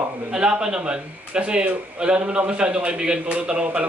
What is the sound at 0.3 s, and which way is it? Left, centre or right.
A man's voice, centre.